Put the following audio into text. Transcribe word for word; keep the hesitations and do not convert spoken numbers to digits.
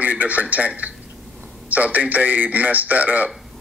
Different tank. So I think they messed that up.